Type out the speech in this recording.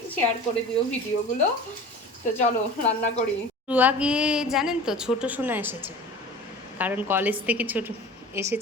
Share করে দিও ভিডিওগুলো। তো চলো রান্না করি। আগে জানেন তো ছোট সোনা এসেছে, কারণ কলেজ থেকে ছোট এসেছে।